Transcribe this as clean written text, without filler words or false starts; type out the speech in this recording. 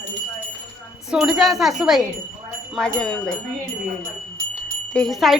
सोनूच्या सासूबाई, माझ्या विणबाई. ते ही साईड.